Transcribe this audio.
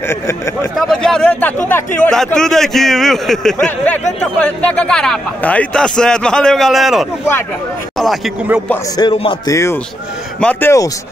Os cabos de Aroeira tá tudo aqui hoje. Tá tudo aqui, viu? Pega garapa. Aí tá certo, valeu, galera. Falar aqui com meu parceiro Matheus. Matheus,